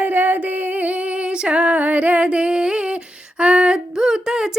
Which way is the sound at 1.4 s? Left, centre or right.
Right.